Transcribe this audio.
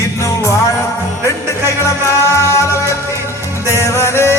இன்னும் வாழ. ரெண்டு கைகளை மேல உயர்த்தி, தேவனே.